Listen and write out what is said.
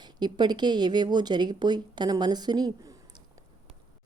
ఇప్పటికే ఏవేవో జరిగిపోయి తన మనసుని.